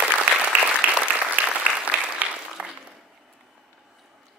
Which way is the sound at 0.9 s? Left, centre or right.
Right.